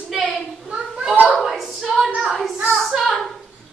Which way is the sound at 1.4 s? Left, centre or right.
Centre.